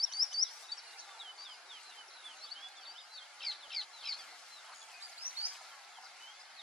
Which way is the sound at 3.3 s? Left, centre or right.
Centre.